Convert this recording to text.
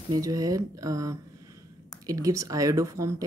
में जो है it gives iodoform.